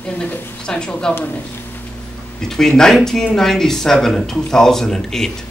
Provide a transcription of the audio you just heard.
In the central government. Between 1997 and 2008,